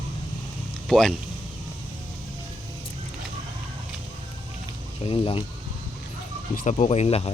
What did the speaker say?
Puan. So yun lang. Kumusta po kayong lahat?